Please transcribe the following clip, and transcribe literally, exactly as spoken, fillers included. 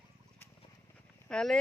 มาเร็ว